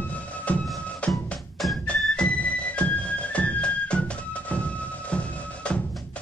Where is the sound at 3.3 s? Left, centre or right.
Centre.